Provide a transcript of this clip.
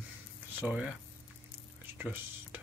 So yeah, it's just.